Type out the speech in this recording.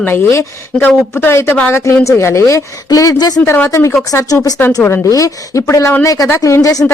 ఉన్నాయి. ఇంకా ఉప్పుతో అయితే బాగా క్లీన్ చేయాలి. క్లీన్ చేసిన తర్వాత మీకు ఒకసారి చూపిస్తాను చూడండి. ఇప్పుడు ఇలా ఉన్నాయి కదా, క్లీన్ చేసిన.